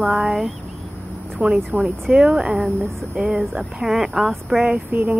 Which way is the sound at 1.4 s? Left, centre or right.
Right.